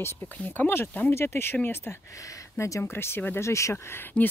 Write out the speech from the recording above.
Есть пикник. А может, там где-то еще место найдем красивое. Даже еще не